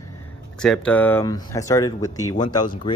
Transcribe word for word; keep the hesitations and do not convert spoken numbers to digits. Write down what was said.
Except um, I started with the one thousand grit.